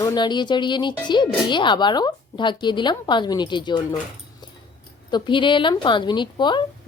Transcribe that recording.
নাড়িয়ে চাড়িয়ে নিচ্ছি, দিয়ে আবারও ঢাকিয়ে দিলাম 5 মিনিটের জন্য। তো ফিরে এলাম 5 মিনিট পর।